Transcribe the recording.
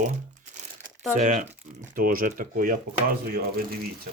Це теж тако я показую, а ви дивіться.